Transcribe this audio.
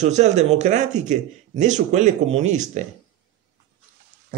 Socialdemocratiche né su quelle comuniste.